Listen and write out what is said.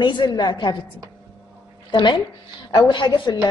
Nasal cavity، تمام. أول حاجة في.